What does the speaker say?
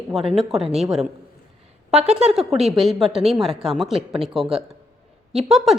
உடனுக்குடனே வரும். பக்கத்தில் இருக்கக்கூடிய பெல் பட்டனை மறக்காமல் கிளிக் பண்ணிக்கோங்க. இப்போ.